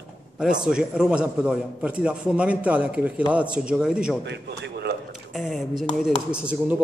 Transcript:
Adesso c'è Roma-Sampdoria, partita fondamentale anche perché la Lazio gioca alle 18. Per il proseguo della stagione. Bisogna vedere su questo secondo posto.